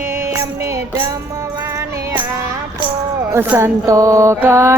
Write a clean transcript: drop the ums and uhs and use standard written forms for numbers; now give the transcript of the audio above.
અમને જમવાને આપો. સંતો.